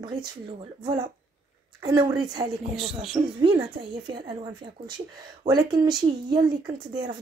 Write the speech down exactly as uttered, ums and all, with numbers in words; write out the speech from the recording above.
بغيت في الأول. Voilà، أنا وريتها لكم وصافي. زوينة حتى هي، فيها الألوان، فيها كلشي، ولكن ماشي هي اللي كنت دايرة. في.